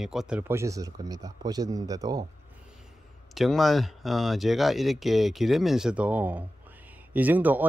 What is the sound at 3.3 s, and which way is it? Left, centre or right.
Speech, centre.